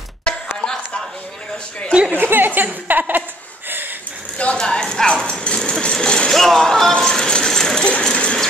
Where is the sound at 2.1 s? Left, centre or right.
Right.